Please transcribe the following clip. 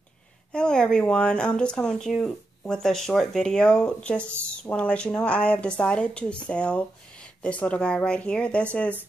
Hello everyone, I'm just coming to you with a short video. Just want to let you know I have decided to sell this little guy right here. This is